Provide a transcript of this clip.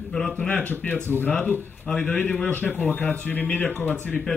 Verovatno najjača pijaca u gradu, ali da vidimo još neku lokaciju, ili Miljakovac, ili